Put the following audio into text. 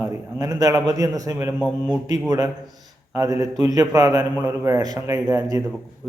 അങ്ങനെ ദളപതി എന്ന സിനിമയിൽ മമ്മൂട്ടി കൂടെ അതിൽ തുല്യ പ്രാധാന്യമുള്ളൊരു വേഷം കൈകാര്യം ചെയ്തപ്പോൾ.